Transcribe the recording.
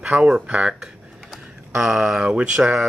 Powerpack, which